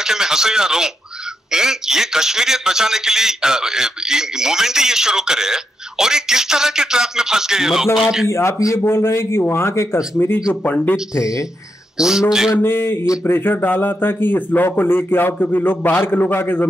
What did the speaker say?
कि मैं हंसूं या रोऊं। ये कश्मीरियत बचाने के लिए मूवमेंट ही ये शुरू करे और ये किस तरह के ट्रैप में फंस गए। मतलब आप ये बोल रहे हैं कि वहां के कश्मीरी जो पंडित थे उन लोगों ने ये प्रेशर डाला था कि इस लॉ को लेके आओ, क्योंकि लोग बाहर के लोग आके।